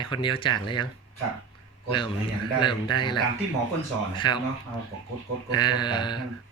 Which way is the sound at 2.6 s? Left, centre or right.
Centre.